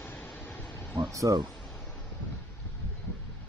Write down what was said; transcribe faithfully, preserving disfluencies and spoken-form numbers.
Like so.